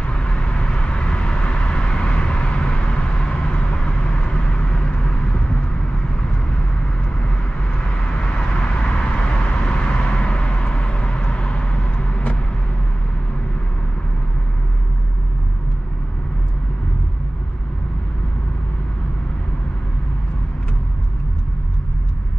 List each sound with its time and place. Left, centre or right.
0.0 s vehicle: left
7.0 s vehicle: left